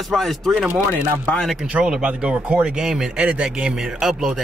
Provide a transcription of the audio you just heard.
That's why it's 3 in the morning and I'm buying a controller, about to go record a game and edit that game and upload that.